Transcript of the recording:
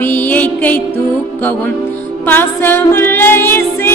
கை தூக்கவும் பாசமுள்ள இயேசு.